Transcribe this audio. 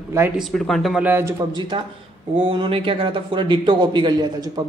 Light speed quantum वाला जो PUBG था वो उन्होंने क्या करा था, पूरा डिट्टो कॉपी कर लिया था। जो